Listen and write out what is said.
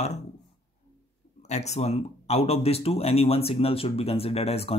X1. Out of these two, any one signal should be considered as